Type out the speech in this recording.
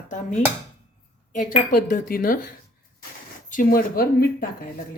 आता मी याच्या पद्धतीनं चिमटभर मीठ टाकायला लागले.